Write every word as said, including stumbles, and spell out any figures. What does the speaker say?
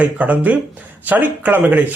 கடந்து சனிக்கிழமைகளை.